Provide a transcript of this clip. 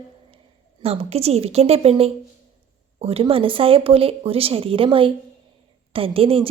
നമുക്ക് ജീവിക്കണ്ടേ പെണ്ണെ? ഒരു മനസ്സായ പോലെ ഒരു ശരീരമായി. തന്റെ നെഞ്ചിൽ.